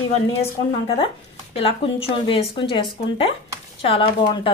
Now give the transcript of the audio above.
ఇవన్నీ వేసుకుంటున్నాం కదా, ఇలా కొంచెం వేసుకుని చేసుకుంటే చాలా బాగుంటుంది.